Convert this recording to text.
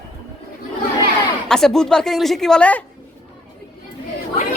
আচ্ছা, বুধবারকে ইংলিশে কি বলে?